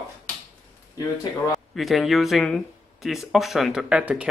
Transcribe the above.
You take around. We can using this option to add the